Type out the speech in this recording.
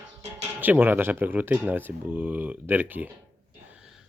Чи можна навіть прикрутити на ці дирки.